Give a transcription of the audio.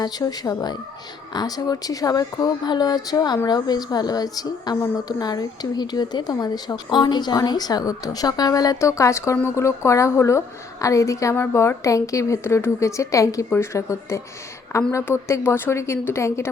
আছো সবাই? আশা করছি সবাই খুব ভালো আছো, আমরাও বেশ ভালো আছি। আমার নতুন আরও একটি ভিডিওতে তোমাদের সকলকে অনেক অনেক স্বাগত। সকালবেলা তো কাজকর্মগুলো করা হলো, আর এদিকে আমার বর ট্যাঙ্কির ভেতরে ঢুকেছে ট্যাঙ্কি পরিষ্কার করতে। আমরা প্রত্যেক বছরই কিন্তু ট্যাঙ্কিটা